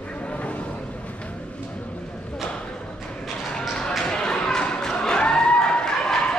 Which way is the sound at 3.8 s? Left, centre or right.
Left.